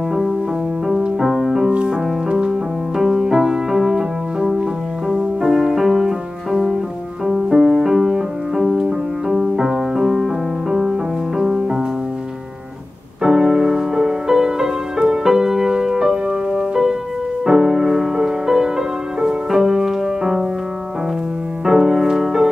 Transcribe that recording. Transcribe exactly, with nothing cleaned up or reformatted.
(no speech)